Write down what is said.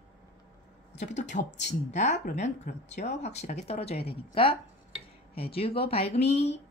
어차피 또 겹친다 그러면 그렇죠. 확실하게 떨어져야 되니까 해주고 밝음이.